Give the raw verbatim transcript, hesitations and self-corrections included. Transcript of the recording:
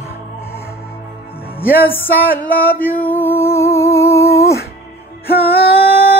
Yes, I love you.